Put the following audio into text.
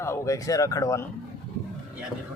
આવું કંઈક છે રખડવાનું. ત્યાં.